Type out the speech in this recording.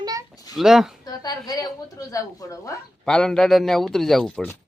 લે. તો તાર ઘરે ઉતરું જવું પડે હો. પાલન દાદા ને ઉતરી જવું પડે.